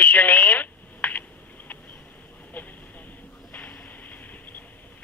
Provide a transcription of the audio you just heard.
Is your name?